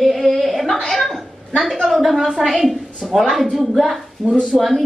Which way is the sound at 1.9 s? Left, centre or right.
Centre.